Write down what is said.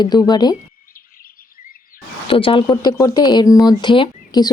দুবারে। তো জাল করতে করতে এর মধ্যে কিছু